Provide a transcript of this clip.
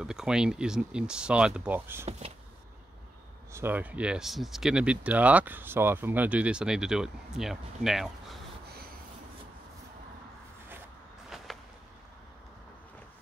The queen isn't inside the box. So yes, it's getting a bit dark. So if I'm going to do this, I need to do it, now.